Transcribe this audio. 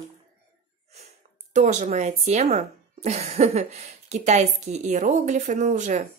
Тоже моя тема. Китайские иероглифы, ну уже.